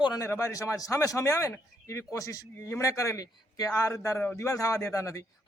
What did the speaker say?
અને રબારી સમાજ સામે સામે આવે ને એવી કોશિશ એમણે કરેલી કે આ અરજદાર દિવાલ થવા દેતા નથી.